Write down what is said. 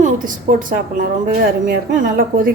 ஊற்றி போட்டு சாப்பிட்லாம். ரொம்பவே அருமையாக இருக்கும். நல்லா கொதி.